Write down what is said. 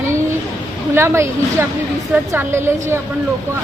आणि भुलाबाई ही जी आपली विसरत चाललेले जे आपण लोक.